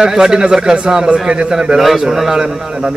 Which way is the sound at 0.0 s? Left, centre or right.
Centre.